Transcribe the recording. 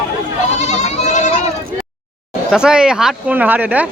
চাচা, এই হাট কোন হাট এটা?